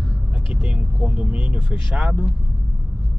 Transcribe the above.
Aqui tem um condomínio fechado.